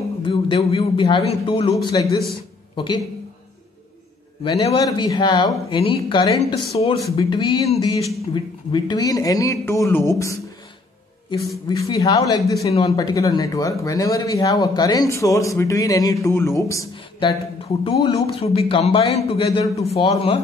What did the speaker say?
We would be having two loops like this. Okay. Whenever we have any current source between any two loops, if we have like this in one particular network, whenever we have a current source between any two loops, that two loops would be combined together to form a